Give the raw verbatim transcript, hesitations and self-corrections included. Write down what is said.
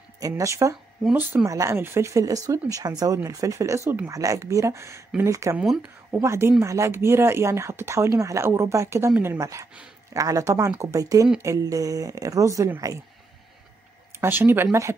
الناشفه، ونص معلقه من الفلفل الأسود، مش هنزود من الفلفل الأسود، معلقه كبيرة من الكمون، وبعدين معلقه كبيرة يعني حطيت حوالي معلقه وربع كده من الملح على طبعا كوبايتين الرز اللي معايا عشان يبقى الملح.